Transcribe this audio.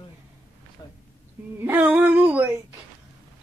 Now I'm awake.